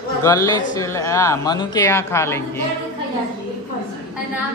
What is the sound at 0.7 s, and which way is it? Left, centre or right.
A woman's voice, centre.